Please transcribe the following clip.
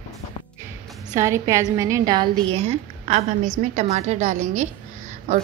सारे प्याज मैंने डाल दिए हैं। अब हम इसमें टमाटर डालेंगे और